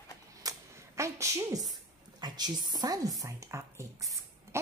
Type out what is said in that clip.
I choose sunny side up eggs.